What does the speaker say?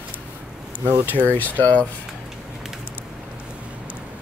Military stuff.